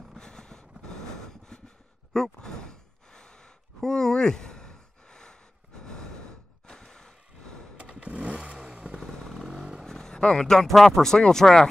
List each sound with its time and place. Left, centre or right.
0.2 s vehicle: centre
2.1 s sigh: centre
6.8 s vehicle: centre
8.0 s vehicle: right
8.7 s motorcycle: right
9.0 s motorcycle: centre
9.8 s vehicle: centre
10.2 s speech: centre